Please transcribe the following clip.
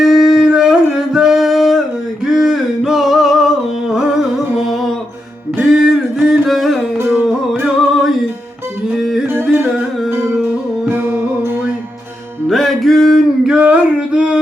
De günahıma girdiler oy oy, girdiler oy oy. Ne gün gördüm.